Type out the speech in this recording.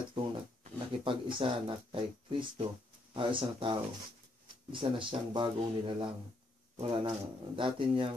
Kung nakipag-isa na kay Kristo ang isang tao, isa na siyang bagong nilalang. Wala nang dati niyang